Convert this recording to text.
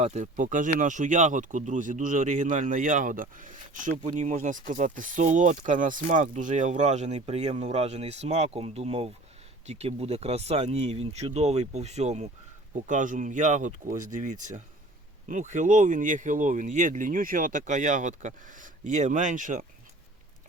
Покажи нашу ягодку, друзі, дуже оригінальна ягода. Що по ній можна сказати? Солодка на смак, дуже я вражений, приємно вражений смаком. Думав, тільки буде краса. Ні, він чудовий по всьому. Покажу ягодку, ось дивіться. Ну, Хеллоуін є Хеллоуін. Є длиннюча така ягодка, є менша.